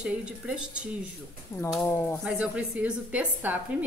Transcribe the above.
Cheio de prestígio. Nossa. Mas eu preciso testar primeiro.